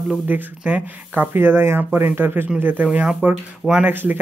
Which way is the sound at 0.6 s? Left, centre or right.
Right.